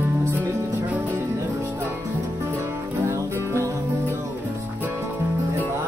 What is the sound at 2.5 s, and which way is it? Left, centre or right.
Music, right.